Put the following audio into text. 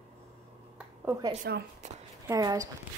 Okay, so, yeah, guys.